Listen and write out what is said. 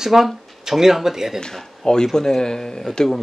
하지만 정리를 한번 돼야 된다. 이번에 어떻게 보면.